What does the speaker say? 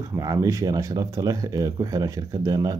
Macaamiisheena sharafta leh ee ku xiran shirkadeena.